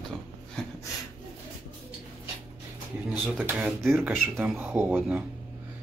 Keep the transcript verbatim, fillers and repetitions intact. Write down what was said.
И внизу такая дырка, что там холодно.